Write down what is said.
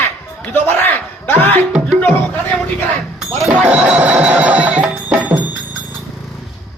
இதோ வரேன். டேய், இன்னொரு கதையை முடிக்கிறேன். வரேன்.